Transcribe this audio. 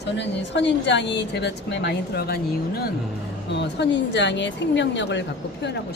저는 이 선인장이 제 작품에 많이 들어간 이유는 선인장의 생명력을 갖고 표현하고.